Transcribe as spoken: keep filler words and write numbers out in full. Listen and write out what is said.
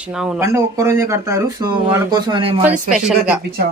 అవును. పండుగ ఒక్క రోజే కడతారు. సో వాళ్ళ కోసం అనే కొంచెం స్పెషల్ గా తెప్పించాం.